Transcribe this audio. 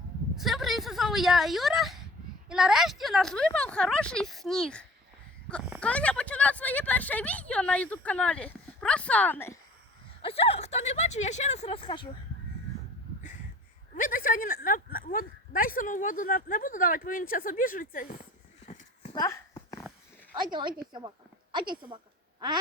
Всім привіт, це знову я, Юра. І нарешті у нас випав хороший сніг. Коли я починав своє перше відео на YouTube каналі про сани. Ось, хто не бачив, я ще раз розкажу. Видно, сьогодні Дайсону воду не буду давати, бо він зараз обіжиться. Да? Ой, ой, собака. Ой, собака.